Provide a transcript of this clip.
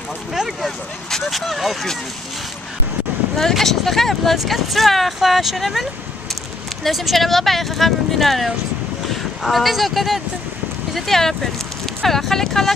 ხალხისთვის. ლაზიკას შესახებ, ლაზიკას რო ახლა აშენებენ და მისი მშენებლობა ეხლა მიმდინარეობს. მეტი ზოგადად ისეთი არაფერი. არა, ახალი ქალაქი.